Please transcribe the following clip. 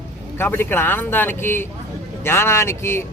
కాబట్టి ఇక్కడ ఆనందానికి, జ్ఞానానికి.